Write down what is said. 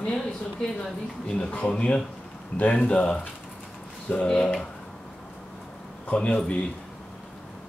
It's okay, Nadi. In the cornea, then the cornea will be.